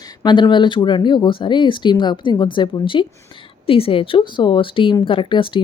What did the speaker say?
మధ్యలో మధ్యలో చూడండి, ఒక్కోసారి స్టీమ్ కాకపోతే ఇంకొంతసేపు ఉంచి తీసేయచ్చు. సో స్టీమ్ కరెక్ట్గా స్టీమ్.